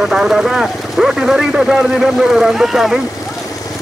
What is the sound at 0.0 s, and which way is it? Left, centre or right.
Speech, centre.